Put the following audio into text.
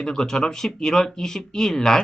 것처럼 11월 22일 날.